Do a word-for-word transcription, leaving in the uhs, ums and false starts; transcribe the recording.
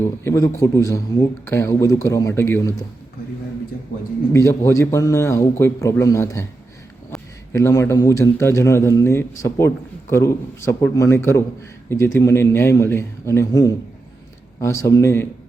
એ બધું ખોટું છે. હું કાંઈ આવું બધું કરવા માટે ગયો નહોતો. ફરીવાર બીજા ફૌજીને બીજા ફૌજી પણ આવું કોઈ પ્રોબ્લેમ ના થાય એટલા માટે હું જનતા જનાર્દનને સપોર્ટ કરું, સપોર્ટ મને કરો કે જેથી મને ન્યાય મળે અને હું આ સબને.